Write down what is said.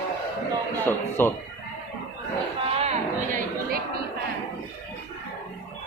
สดสด ค่ะตัวใหญ่ตัวเล็กมีค่ะ